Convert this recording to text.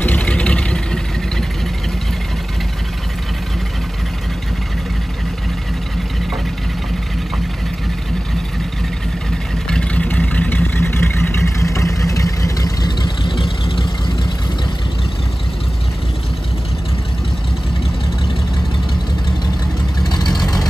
(no speech)